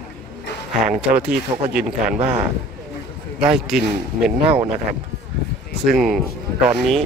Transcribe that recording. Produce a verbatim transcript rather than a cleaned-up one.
ทางเจ้าหน้าที่เขาก็ยืนยันว่า ได้กลิ่นเหม็นเน่านะครับ ซึ่งตอนนี้